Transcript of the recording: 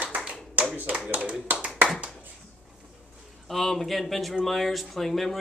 Love yourself again, baby. Again, Benjamin Myers playing Memory.